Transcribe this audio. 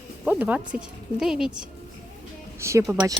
По 29. Ще побачила.